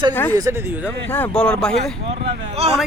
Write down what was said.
হ্যাঁ, বলার বাহিরে অনেক।